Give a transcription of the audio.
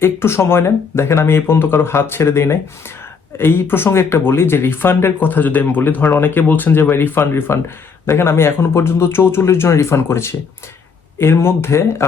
একটু সময় নেন। দেখেন আমি এই পর্যন্ত কারো হাত ছেড়ে দিই নাই। এই প্রসঙ্গে একটা বলি যে রিফান্ডের কথা যদি আমি বলি, ধরেন অনেকে বলছেন যে ভাই রিফান্ড রিফান্ড, দেখেন আমি এখন পর্যন্ত 44 জন রিফান্ড করেছি। এর মধ্যে